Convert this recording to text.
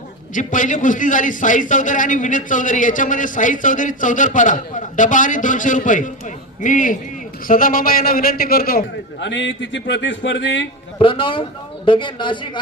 जी पहिली कुस्ती झाली साई चौधरी आणि विनीत चौधरी, याच्यामध्ये साई चौधरी चौधरपाडा डबा आणि 200 रुपये. मी सदा मामा यांना विनंती करतो. आणि तिची प्रतिस्पर्धी प्रणव ढगे, नाशिक.